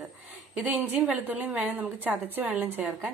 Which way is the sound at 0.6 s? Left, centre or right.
Right.